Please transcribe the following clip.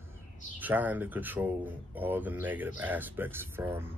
Trying to control all the negative aspects from